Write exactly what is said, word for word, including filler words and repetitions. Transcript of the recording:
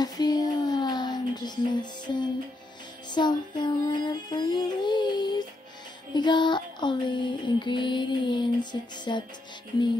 I feel I'm just missing something whenever you leave. We got all the ingredients except me.